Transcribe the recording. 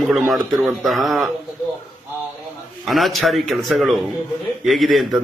ಮಾಡುತ್ತಿರುವಂತಹ ಅನಾಚಾರಿ ಕೆಲಸಗಳು ಹೇಗಿದೆ.